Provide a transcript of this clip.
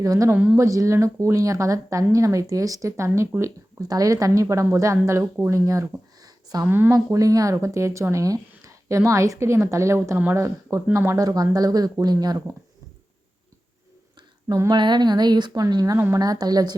இது வந்து ரொம்ப ஜில்லுன்னு கூலிங்காக இருக்கும். அதாவது தண்ணி நம்ம தேய்ச்சிட்டு தண்ணி தலையில் தண்ணி படும்போது அந்தளவுக்கு கூலிங்காக இருக்கும். செம்ம கூலிங்காக இருக்கும் தேய்ச்சோன்னே. என்னமோ ஐஸ் கட்டி நம்ம தலையில் ஊற்றின மாட்ட கொட்டின மாட்டம் இருக்கும். அந்தளவுக்கு இது கூலிங்காக இருக்கும். ரொம்ப நேரம் நீங்கள் வந்து யூஸ் பண்ணிங்கன்னா ரொம்ப நேரம் தலையில் வச்சு.